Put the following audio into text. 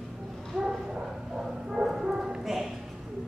Back.